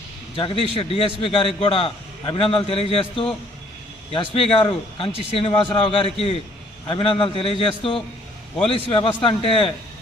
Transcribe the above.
Jagadish DSP గారికి కూడా అభినందనలు తెలియజేస్తూ, ఎస్పీ గారు కంచి శ్రీనివాసరావు గారికి అభినందనలు తెలియజేస్తూ, పోలీస్ వ్యవస్థ అంటే